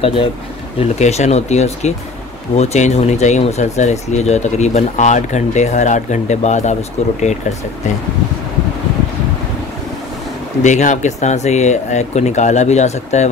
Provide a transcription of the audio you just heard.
का जो लोकेशन होती है उसकी वो चेंज होनी चाहिए मुसलसल, इसलिए जो है तकरीबन 8 घंटे, हर 8 घंटे बाद आप इसको रोटेट कर सकते हैं। देखें आप किस तरह से ये एग को निकाला भी जा सकता है।